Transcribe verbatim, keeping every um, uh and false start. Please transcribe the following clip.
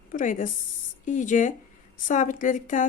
Burayı da iyice sabitledikten